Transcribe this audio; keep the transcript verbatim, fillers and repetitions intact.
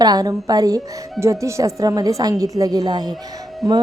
पारंपरिक ज्योतिषशास्त्रामध्ये सांगितलं गेलं आहे. मग.